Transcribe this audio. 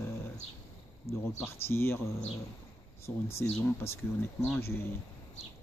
De repartir sur une saison parce que honnêtement, j'ai.